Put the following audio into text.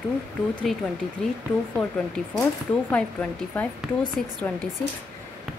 2, 2 3 23, 2 4 24, 2 5 25, 2 6 26.